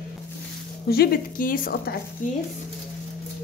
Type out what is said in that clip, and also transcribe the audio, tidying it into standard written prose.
وجبت كيس، قطعة كيس.